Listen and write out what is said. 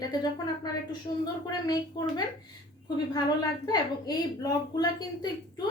এটাকে যখন আপনারা একটু সুন্দর করে মেক করবেন খুবই ভালো লাগবে। এবং এই ব্লকগুলা কিন্তু একটু